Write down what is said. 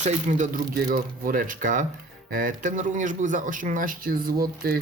Przejdźmy do drugiego woreczka. Ten również był za 18 zł.